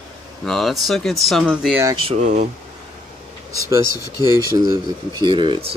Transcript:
Now let's look at some of the actual specifications of the computer itself.